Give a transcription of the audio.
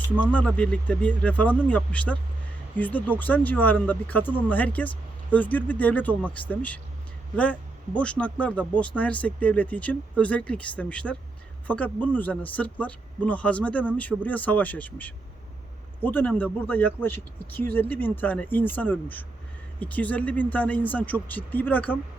Müslümanlarla birlikte bir referandum yapmışlar. %90 civarında bir katılımla herkes özgür bir devlet olmak istemiş. Ve Boşnaklar da Bosna Hersek Devleti için özellik istemişler. Fakat bunun üzerine Sırplar bunu hazmedememiş ve buraya savaş açmış. O dönemde burada yaklaşık 250 bin tane insan ölmüş. 250 bin tane insan çok ciddi bir rakam.